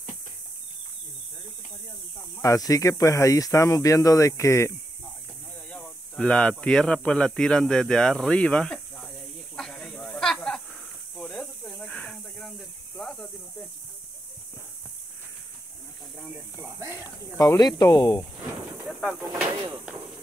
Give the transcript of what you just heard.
Así que pues ahí estamos viendo de que la tierra pues la tiran desde arriba. Por eso, pero no aquí están estas grandes plazas, dijo usted. Estas grandes plazas. Pablito. ¿Qué tal? ¿Cómo te ha ido?